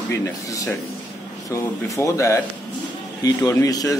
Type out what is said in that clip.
Be necessary. So before that, he told me, he says,